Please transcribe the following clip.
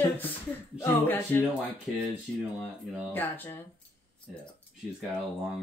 Oh, gotcha. She didn't want kids. She didn't want, you know. Gotcha. Yeah. She's got a long